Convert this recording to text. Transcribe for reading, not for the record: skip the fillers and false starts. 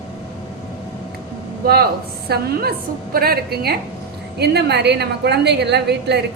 Wow, செம்ம சூப்பராக இருக்குங்க. இந்த மாதிரி நம்ம குழந்தைகள்லாம் வீட்டில்.